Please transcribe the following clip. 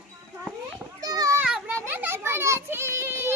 তো আমরা নেমে পড়েছি।